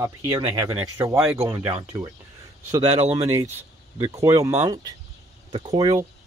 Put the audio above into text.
Up here, and I have an extra wire going down to it. So that eliminates the coil mount, the coil,